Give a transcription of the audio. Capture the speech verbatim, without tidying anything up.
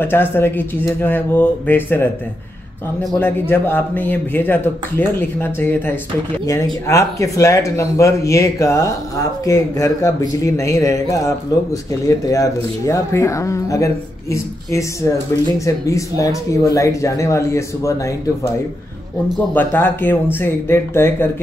पचास तरह की चीज़ें जो है वो भेजते रहते हैं। तो हमने बोला कि जब आपने ये भेजा तो क्लियर लिखना चाहिए था इस पे कि यानी कि आपके फ्लैट नंबर ये का आपके घर का बिजली नहीं रहेगा, आप लोग उसके लिए तैयार रहिए। या फिर अगर इस इस बिल्डिंग से बीस फ्लैट्स की वो लाइट जाने वाली है सुबह nine to five, उनको बता के उनसे एक डेट तय करके।